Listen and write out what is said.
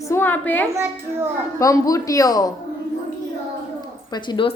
શું આપે? ભંભૂટિયો. પછી.